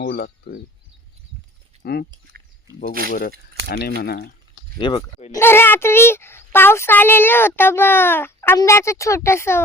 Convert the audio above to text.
लागतोय. हं? बघू बरं आणि म्हणा, हे बघ. रात्री पाऊस आलेलं होतं, आंब्याचं छोटस.